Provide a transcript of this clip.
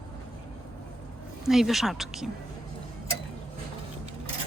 No i wieszaczki.